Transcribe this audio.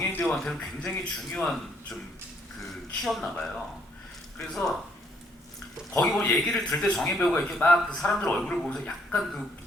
배우한테는 굉장히 중요한 좀 그 키였나 봐요. 그래서 거기 보면 얘기를 들을 때 정혜인 배우가 이렇게 막 그 사람들 얼굴을 보면서 약간 그